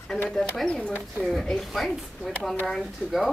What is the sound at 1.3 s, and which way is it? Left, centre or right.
A woman's voice, centre.